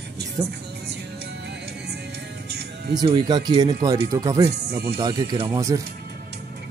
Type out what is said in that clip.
Listo. Y se ubica aquí en el cuadrito café, la puntada que queramos hacer.